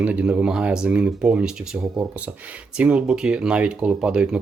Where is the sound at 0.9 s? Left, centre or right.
Right.